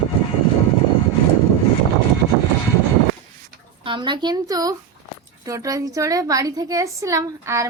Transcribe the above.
আমরা কিন্তু টোটো চড়ে বাড়ি থেকে এসেছিলাম, আর